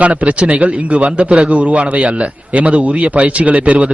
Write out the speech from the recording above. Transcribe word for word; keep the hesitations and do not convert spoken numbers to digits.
பிரச்சினைகள் இங்கு வந்த பிறகு உருவானவை அல்ல. எமது உரிய பயிற்சிகளை பெறுவதற்கு.